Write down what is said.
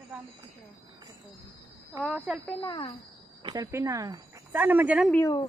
Oh, selfie na. Selfie na. Saan naman dyan ang view?